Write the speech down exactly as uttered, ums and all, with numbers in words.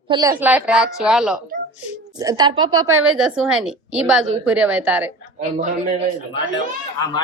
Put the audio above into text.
Flash light રાખશું. હાલો, તાર પપ્પા પાસે વઈ જા સુહાની, ઈ બાજુ ઉભું રહેવાય તારે. આ.